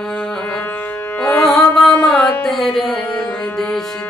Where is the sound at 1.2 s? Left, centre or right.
Left.